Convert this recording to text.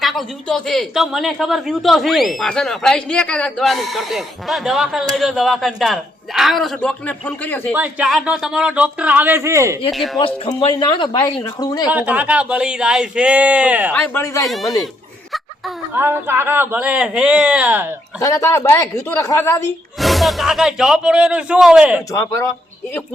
કાકો જીવતો છે. તો મને ખબર જીવતો છે. પાછળ અફડાઈશ નહીં કે દવા નહીં કરતે. પણ દવાખાને લઈ જાઓ, દવાખાને તાર. આવેલો છે, ડોક્ટરને ફોન કર્યો છે. પણ ચાર નો તમારો ડોક્ટર આવે છે. એટલે પોસ્ટ ખંભાળી ના આવે તો બાઈક રખડવું નહીં. પણ કાકા બળી જાય છે. આય બળી જાય છે મને. આ કાકા બળે છે. તને તારા બાઈક ઘીતું રખડા દાદી. તો કાકા જોબ એનું શું હવે? જો પરો એ.